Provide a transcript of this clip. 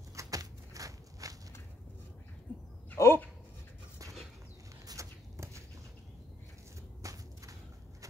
Up.